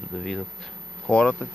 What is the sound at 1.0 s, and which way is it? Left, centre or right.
Speech, centre.